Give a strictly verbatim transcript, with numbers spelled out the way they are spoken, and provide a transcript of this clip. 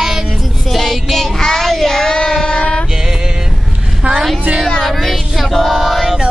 To take it higher. Yeah. Until I reach the point.